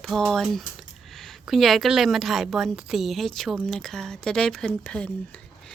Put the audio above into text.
พร คุณยายก็เลยมาถ่ายบอนสีให้ชมนะคะ จะได้เพลินๆ